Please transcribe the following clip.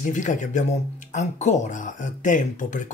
Significa che abbiamo ancora tempo per